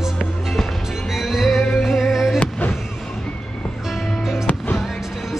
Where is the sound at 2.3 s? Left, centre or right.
Left.